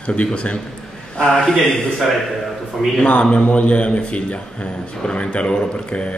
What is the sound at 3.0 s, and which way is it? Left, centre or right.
A man's voice, left.